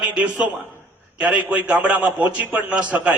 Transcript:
દિવસોમાં ક્યારેય કોઈ ગામડામાં પહોંચી પણ ન શકાય.